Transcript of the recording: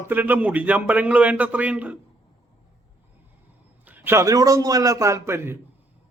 കേരളത്തിലുണ്ട്, മുടിഞ്ഞമ്പലങ്ങൾ വേണ്ടത്രയുണ്ട്. പക്ഷെ അതിനോടൊന്നുമല്ല താല്പര്യം.